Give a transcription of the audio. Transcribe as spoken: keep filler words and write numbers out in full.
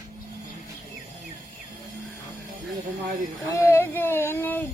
এই যে এনে।